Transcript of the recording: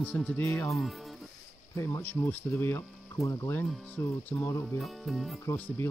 And today I'm pretty much most of the way up Cona Glen, so tomorrow it'll be up and across the